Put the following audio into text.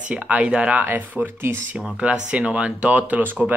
Haidara è fortissimo, classe 98, l'ho scoperto.